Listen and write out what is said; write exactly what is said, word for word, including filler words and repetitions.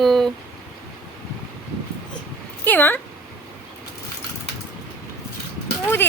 কি মা? ওরে।